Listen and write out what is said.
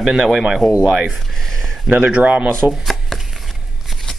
Been that way my whole life. Another draw muscle.